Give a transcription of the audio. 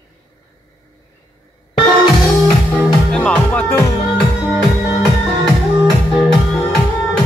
Em mở qua tư.